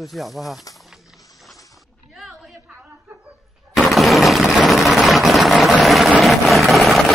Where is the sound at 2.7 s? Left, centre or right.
Right.